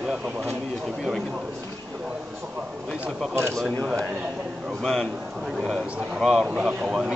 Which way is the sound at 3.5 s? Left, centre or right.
Centre.